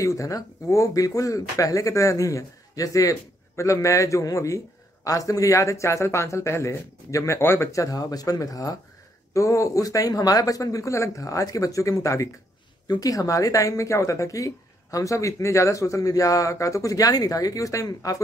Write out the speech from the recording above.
Youth है ना, वो बिल्कुल पहले की तरह नहीं है। जैसे मतलब मैं जो हूँ अभी, आज से मुझे याद है 4 साल 5 साल पहले जब मैं और बच्चा था, बचपन में था, तो उस टाइम हमारा बचपन बिल्कुल अलग था आज के बच्चों के मुताबिक। क्योंकि हमारे टाइम में क्या होता था कि हम सब इतने ज़्यादा सोशल मीडिया का तो कुछ ज्ञान ही नहीं था, क्योंकि उस टाइम आपको।